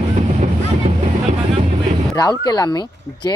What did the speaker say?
राउरकेला में।